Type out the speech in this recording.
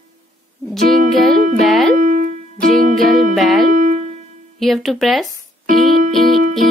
Jingle bell, jingle bell. You have to press E, E, E.